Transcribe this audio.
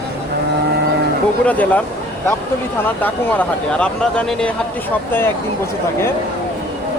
বগুড়া জেলার গাবতলী থানার ডাকুমারা হাটে। আর আপনারা জানেন এই হাটটি সপ্তাহে একদিন বসে থাকে।